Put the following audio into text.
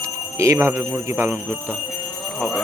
এইভাবে মুরগি পালন করতে হবে।